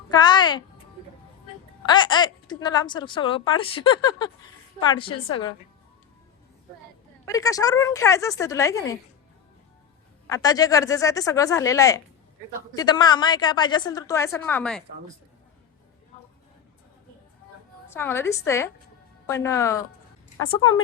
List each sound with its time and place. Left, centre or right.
0.1 s a woman's voice: centre
1.9 s speech: centre
7.3 s speech: centre
10.2 s speech: centre
17.8 s speech: centre